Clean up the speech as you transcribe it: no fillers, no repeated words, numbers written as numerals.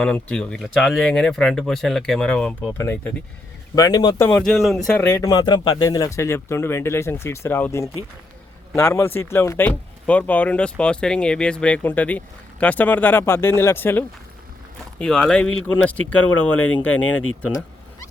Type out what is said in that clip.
మనం ఇట్లా చార్జ్ చేయగానే ఫ్రంట్ పొజిషన్లో కెమెరా ఓపెన్ అవుతుంది. బండి మొత్తం ఒరిజినల్ ఉంది సార్. రేట్ మాత్రం 18 లక్షలు చెప్తుండు. వెంటిలేషన్ సీట్స్ రావు దీనికి, నార్మల్ సీట్లో ఉంటాయి. 4 power windows, power steering, ABS brake ఉంటుంది. కస్టమర్ ధర 18 లక్షలు. ఇక అలాయ్ వీల్కున్న స్టిక్కర్ కూడా పోలేదు ఇంకా, నేనే తీస్తున్నా.